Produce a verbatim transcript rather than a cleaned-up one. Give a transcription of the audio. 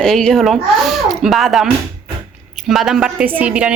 এই যে হলো বাদাম, বাদাম বাটতেছি বিরিয়ানি।